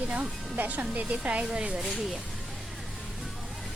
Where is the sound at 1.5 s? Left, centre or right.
Right.